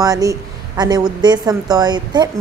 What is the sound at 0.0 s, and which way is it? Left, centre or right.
A woman's voice, centre.